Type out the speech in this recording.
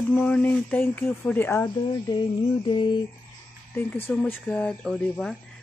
Good morning. Thank you for the other day, new day. Thank you so much, God. O, di ba?